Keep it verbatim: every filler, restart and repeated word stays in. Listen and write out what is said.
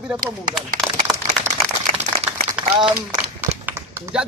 Bireko mu ngalo. Um,.